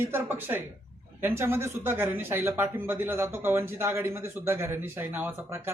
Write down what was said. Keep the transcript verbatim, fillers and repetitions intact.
इतर पक्ष आहे यांच्यामध्ये सुद्धा घराणेशाहीला पाठिंबा दिला जातो का? वंचित आघाडीमध्ये सुद्धा घराणेशाही नावाचा प्रकार?